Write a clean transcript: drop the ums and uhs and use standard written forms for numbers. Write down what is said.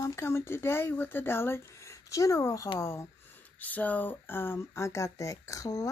I'm coming today with the Dollar General haul. So I got that.